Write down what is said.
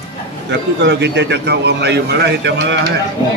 Tapi kalau kita cakap orang Melayu malas, kita marah kan.